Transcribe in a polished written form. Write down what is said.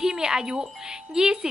ที่มีอายุ